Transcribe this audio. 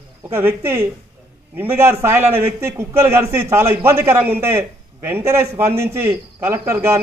ఒక వ్యక్తి నిమ్మిగారి సాయిల్ అనే వ్యక్తి కుక్కలు కరిసి చాలా ఇబ్బందికరంగా ఉంటే వెంటనే స్పందించి కలెక్టర్ గారిని.